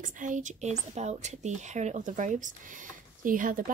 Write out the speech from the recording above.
Next page is about the Heroine of the Robes. So you have the